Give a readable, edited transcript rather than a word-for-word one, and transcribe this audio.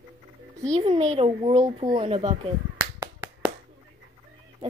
He even made a whirlpool in a bucket.